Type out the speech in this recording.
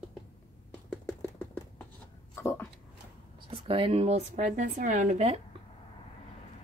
Cool. Just go ahead and we'll spread this around a bit.